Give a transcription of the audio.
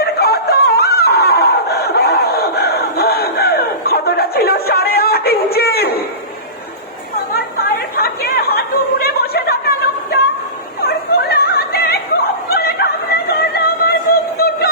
ক্ষত, ক্ষতটা ছিল 8.5 ইঞ্চি। আমার পায়ের ফাঁকে হাঁটু মুড়ে বসে থাকা লোকটা ওর খোলা হাতে খুব করে হামলা করলো আমার বুক দুটো।